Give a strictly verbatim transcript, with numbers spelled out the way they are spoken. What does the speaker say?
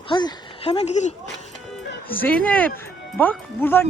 Hadi hemen gidelim. Zeynep, bak buradan.